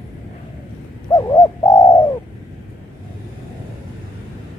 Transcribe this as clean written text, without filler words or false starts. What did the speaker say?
(no speech)